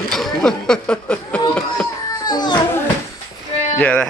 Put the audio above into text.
Yeah, that